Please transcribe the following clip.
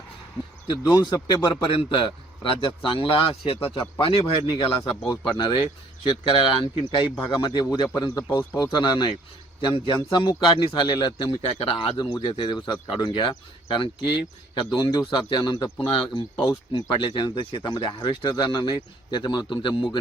ते 2 सप्टेंबरपर्यंत राज्यात चांगला शेताच्या पाणी बाहेर निघाला असा पाऊस पडणार आहे. शेतकऱ्याला आणखीन काही भागामध्ये उद्यापर्यंत पाऊस पोहोचणार नाही. ज्यांचा मूग काढणीस आलेला आहे, तुम्ही काय करा, आज आणि उद्याच्या दिवसात काढून घ्या, कारण की ह्या 2 दिवसाच्या नंतर पुन्हा पाऊस पडल्याच्या नंतर शेतामध्ये हार्वेस्टर जाणार नाही, त्याच्यामुळे तुमच्या मूग.